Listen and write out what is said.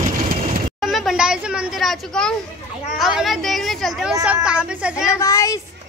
मैं भंडारे से मंदिर आ चुका हूँ, अब ना देखने चलते हैं सब कहाँ पे सजे हैं। गाइस।